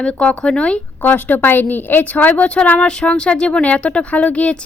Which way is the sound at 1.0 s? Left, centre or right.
Left.